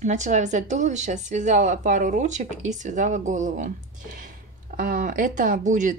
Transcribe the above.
Начала вязать туловище, связала пару ручек и связала голову. Это будет